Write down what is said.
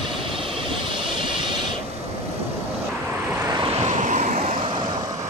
(no speech)